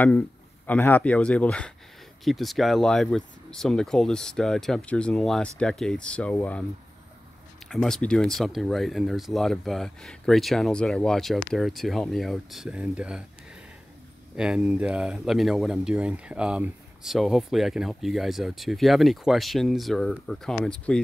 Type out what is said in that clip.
I'm happy I was able to keep this guy alive with some of the coldest temperatures in the last decade. So I must be doing something right, and there's a lot of great channels that I watch out there to help me out and let me know what I'm doing. So hopefully I can help you guys out too. If you have any questions or comments, please.